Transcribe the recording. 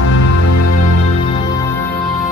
(no speech)